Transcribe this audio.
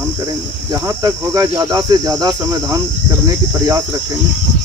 करेंगे, जहाँ तक होगा ज़्यादा से ज़्यादा समाधान करने की प्रयास रखेंगे।